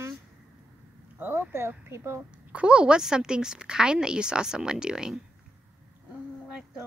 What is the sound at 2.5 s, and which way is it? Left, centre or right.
A woman's voice, centre.